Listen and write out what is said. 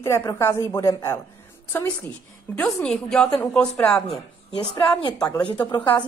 Které procházejí bodem L. Co myslíš? Kdo z nich udělal ten úkol správně? Je správně takhle, že to prochází